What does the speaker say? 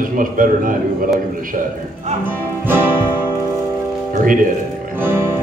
This much better than I do, but I'll give it a shot here. Or he did anyway.